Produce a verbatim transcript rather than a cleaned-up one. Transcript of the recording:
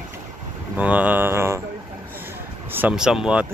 Mga Zamzam water.